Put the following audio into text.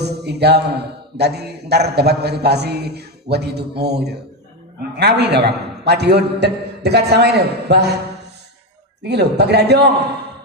Idam. Tadi ntar dapat motivasi buat hidupmu gitu. Ngawi toh kamu? Madiun dekat sama ini, Bah. Ini loh, Bah Granjong.